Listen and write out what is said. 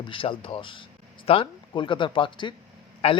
বিশাল ধস। স্থান কলকাতার পার্ক স্ট্রিট।